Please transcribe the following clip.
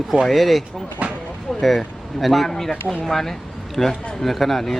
ฝอยดิ กุ้งฝอย เออ อันนี้ บ้านมีแต่กุ้งประมาณนี้ เหรอในขนาดนี้